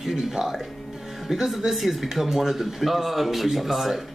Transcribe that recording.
PewDiePie. Because of this, he has become one of the biggest gamers on the site.